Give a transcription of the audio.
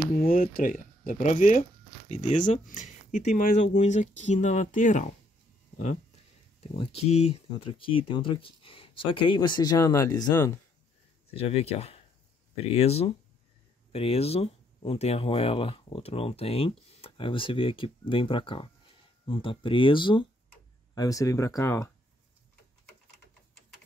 Um outro aí, ó. Dá pra ver, beleza? E tem mais alguns aqui na lateral, tá? Tem um aqui, tem outro aqui, tem outro aqui. Só que aí você já analisando, você já vê aqui, ó, preso, preso, um tem arruela, outro não tem. Aí você vê aqui, vem pra cá, ó, um tá preso, aí você vem pra cá, ó.